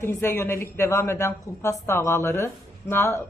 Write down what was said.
Partimize yönelik devam eden kumpas davalarına.